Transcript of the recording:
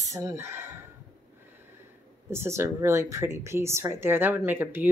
And this is a really pretty piece right there. That would make a